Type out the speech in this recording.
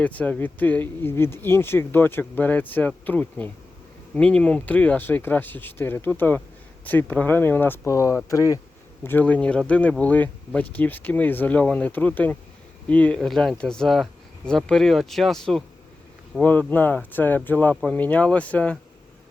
Від інших дочок береться трутні. Мінімум 3, а ще й краще 4. Тут в цій програмі у нас по 3 бджолині родини були батьківськими, ізольований трутень. І гляньте, за період часу одна ця бджола помінялася.